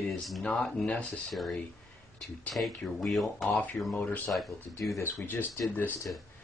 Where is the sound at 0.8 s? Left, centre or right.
Centre.